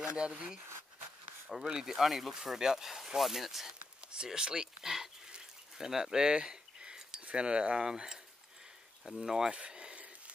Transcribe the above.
Found out of here. I really did only looked for about 5 minutes. Seriously. Found that there. Found a knife.